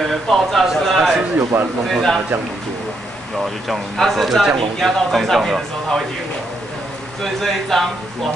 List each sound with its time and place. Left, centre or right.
0.3 s speech: centre
1.5 s speech: right
1.9 s speech: centre
3.6 s speech: centre
7.3 s speech: centre